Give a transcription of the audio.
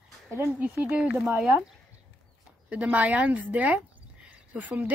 And then you see there the Maayan. So the Maayan's there. So from